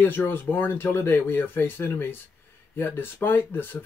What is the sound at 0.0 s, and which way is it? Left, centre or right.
Speech, left.